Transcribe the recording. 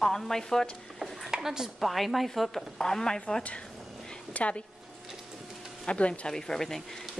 On my foot. Not just by my foot, but on my foot. Tabby. I blame Tabby for everything.